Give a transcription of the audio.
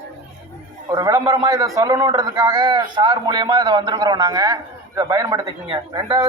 ஒரு விளம்பரமாக இதை சொல்லணுன்றதுக்காக சார் மூலியமாக இதை வந்திருக்கிறோம் நாங்கள். இதை பயன்படுத்திக்கிங்க. ரெண்டாவது.